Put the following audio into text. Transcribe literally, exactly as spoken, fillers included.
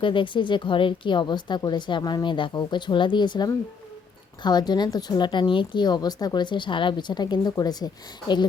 দেখছি যে ঘরের কি অবস্থা করেছে আমার মেয়ে। দেখো, ওকে ছোলা দিয়েছিলাম খাওয়ার জন্য, তো ছোলাটা নিয়ে কি অবস্থা করেছে, সারা বিছানা কিন্তু করেছে এগুলো।